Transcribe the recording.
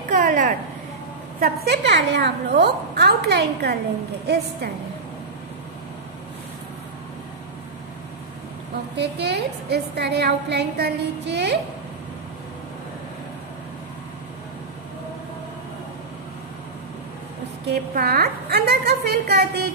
Colour. सबसे पहले हम लोग आउटलाइन कर लेंगे इस तरह। ओके किड्स, इस तरह आउटलाइन कर लीजिए। उसके बाद अंदर का फिल कर दीजिए।